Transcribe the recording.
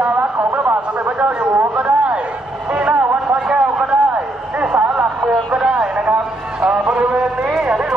ลักษณ์ของพระบาทสมเด็จพระเจ้าอยู่หัวก็ได้ ที่หน้าวัดพระแก้วก็ได้ ที่ศาลหลักเมืองก็ได้นะครับบริเวณนี้อย่างที่